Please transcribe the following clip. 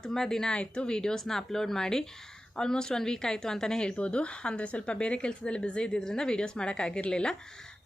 ತುಂಬ ದಿನ ಆಯಿತು ವೀಡಿಯೋಸ್ನ ಅಪ್ಲೋಡ್ ಮಾಡಿ, almost one week ಆಯಿತು ಅಂತಲೇ ಹೇಳ್ಬೋದು. ಅಂದರೆ ಸ್ವಲ್ಪ ಬೇರೆ ಕೆಲಸದಲ್ಲಿ ಬ್ಯುಸಿ ಇದ್ದಿದ್ದರಿಂದ ವೀಡಿಯೋಸ್ ಮಾಡೋಕ್ಕಾಗಿರಲಿಲ್ಲ.